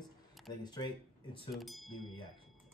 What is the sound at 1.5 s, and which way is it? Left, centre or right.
Speech, centre.